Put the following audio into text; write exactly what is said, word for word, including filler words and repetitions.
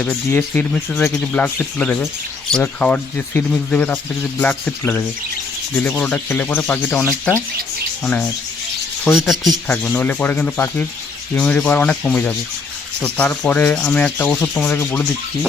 দিয়ে সিড মিক্সের সাথে কিছু ব্ল্যাক সিড ফেলে দেবে। ওদের খাওয়ার যে সিড মিক্স দেবে, তার সাথে কিছু ব্ল্যাক সিড ফেলে দেবে। দিলে পরে ওটা খেলে পরে পাখিটা অনেকটা মানে শরীরটা ঠিক থাকবে, নইলে পরে কিন্তু পাখির ইমিউনিটি পাওয়ার অনেক কমে যাবে। তো তারপরে আমি একটা ওষুধ তোমাদেরকে বলে দিচ্ছি।